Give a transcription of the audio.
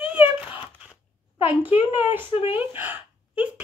Thank you, nursery. Is